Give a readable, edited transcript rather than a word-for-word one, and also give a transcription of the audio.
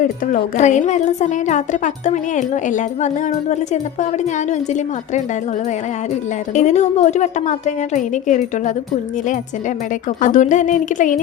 എടുത്ത vlog. Train വരുന്ന സമയം രാത്രി 10 മണിയായിരുന്നു. എല്ലാവരും വന്ന് കാണുമെന്ന് പറഞ്ഞ് ചെന്നപ്പോൾ അവിടെ ഞാനും അഞ്ജലിയും മാത്രമേ ഉണ്ടായിരുന്നുള്ളൂ, വേറെ ആരും ഇല്ലായിരുന്നു. ഇതിനു മുമ്പ് ഒരു വട്ടം മാത്രമേ ഞാൻ ട്രെയിനിൽ കയറിയിട്ടുള്ളൂ, അത് കുഞ്ഞിലെ അച്ഛന്റെ അമ്മയുടെയൊക്കെ. അതുകൊണ്ട് തന്നെ എനിക്ക് ട്രെയിനിൽ